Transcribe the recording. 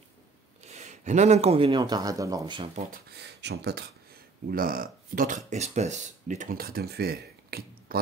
هنا l'inconvénient تاع هذا l'arbre champêtre ولا d'autres espèces اللي تكون تخدم فيه كي.